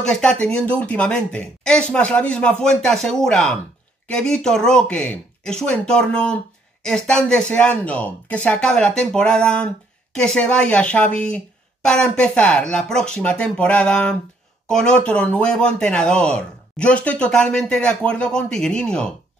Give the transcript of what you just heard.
Que está teniendo últimamente. Es más, la misma fuente asegura que Vitor Roque y su entorno están deseando que se acabe la temporada, que se vaya Xavi para empezar la próxima temporada con otro nuevo entrenador. Yo estoy totalmente de acuerdo con Tigrinho.